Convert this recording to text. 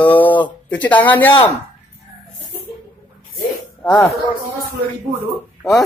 Cuci tangan, Yam. Ah. 10.000 tu. Ah.